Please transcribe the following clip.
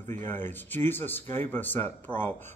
The age. Jesus gave us that